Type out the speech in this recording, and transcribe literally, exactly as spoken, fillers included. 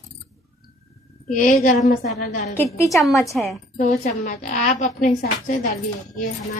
ये गरम मसाला डाल। कितनी चम्मच है? दो चम्मच, आप अपने हिसाब से डालिए। ये हमारे।